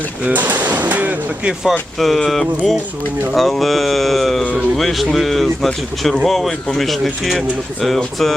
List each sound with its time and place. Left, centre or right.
0.3 s speech: right
2.0 s speech: centre